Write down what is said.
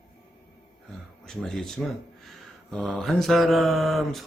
보시면 아시겠지만 한 사람.